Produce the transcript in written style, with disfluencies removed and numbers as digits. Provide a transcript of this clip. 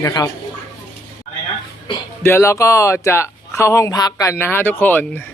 นะครับ เดี๋ยวเราก็จะเข้าห้องพักกันนะฮะทุกคน